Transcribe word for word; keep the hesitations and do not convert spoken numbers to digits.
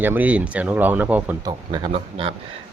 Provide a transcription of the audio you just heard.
ยังไม่ได้ยินเสียงนกร้องนะเพราะฝนตกนะครับเนาะนะครับ